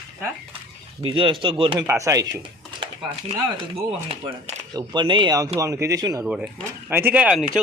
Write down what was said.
હા. બીજો રસ્તો ગોરફી પાછા આવીશું. પાછું ના આવે તો બહુ વાહન પડે. તો ઉપર નહીં, આમથી આમ નીકળી જઈશું ને રોડે. અહીંથી કઈ નીચે.